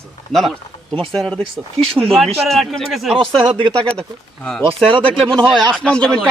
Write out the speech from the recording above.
না না, তোমার চেহারাটা দেখছো কি সুন্দর মিষ্টি, আর ওর চেহারার দিকে তাকায় দেখো, ওর চেহারা দেখলে মনে হয় আসমান জমিন।